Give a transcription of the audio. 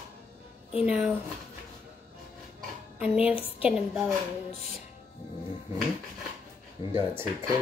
You know, I'm made of skin and bones. Mm-hmm. You gotta take care.